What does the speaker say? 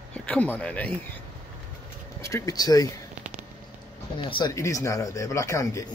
Come on, Annie. Let's drink my tea. And I said it is narrow there, but I can get